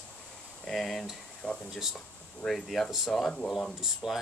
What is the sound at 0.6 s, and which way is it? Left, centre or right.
Speech, centre.